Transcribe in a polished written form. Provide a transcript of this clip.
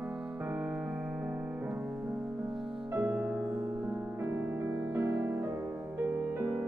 (no speech)